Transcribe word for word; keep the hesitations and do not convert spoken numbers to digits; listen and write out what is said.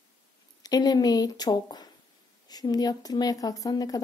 El emeği çok. Şimdi yaptırmaya kalksan ne kadar